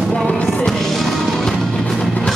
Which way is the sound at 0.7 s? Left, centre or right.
Centre.